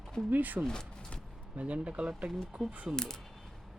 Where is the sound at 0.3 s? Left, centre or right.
Right.